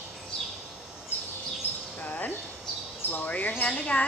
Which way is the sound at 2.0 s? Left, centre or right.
Left.